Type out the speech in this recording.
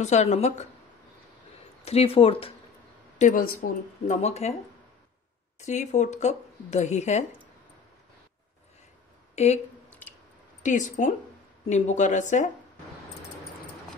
अनुसार नमक, 3/4 टेबलस्पून नमक है, 3/4 कप दही है, 1 टीस्पून नींबू का रस है।